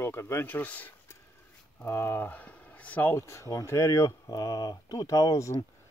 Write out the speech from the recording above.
Rock Adventures, South Ontario, 2000.